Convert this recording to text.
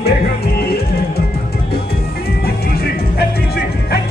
Benjamin. É 15, é 15, é.